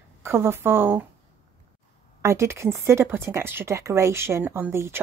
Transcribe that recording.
Colourful. I did consider putting extra decoration on the